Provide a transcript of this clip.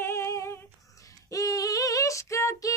इश्क की।